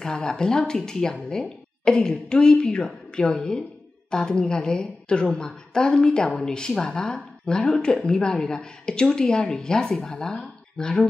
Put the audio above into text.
ကားကဘယ်လောက်ထိထိရောက်မလဲ။အဲ့ဒီလိုတွေးပြီးတော့ပြောရင် သားသမီးကလည်း သူတို့မှာသားသမီးတာဝန်တွေရှိပါလား၊ ငါတို့အတွက်မိဘတွေကအကျိုးတရားတွေရစေပါလား၊ ငါတို့